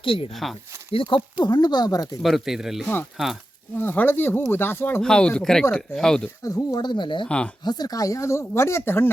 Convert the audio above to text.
ಗಿಡ. ಇದು ಕಪ್ಪು ಹಣ್ಣು ಬರುತ್ತೆ ಇದು. ಬರುತ್ತೆ ಇದರಲ್ಲಿ. ಹಳದಿ ಹೂವು, ದಾಸವಾಳ ಹೂವು ಅಂತ ಹೂ ಬರುತ್ತೆ. ಅದು ಹೂವು ಒಡೆದ ಮೇಲೆ ಹಸಿರು ಕಾಯಿ ಅದು ಒಡೆಯುತ್ತೆ ಹಣ್ಣು.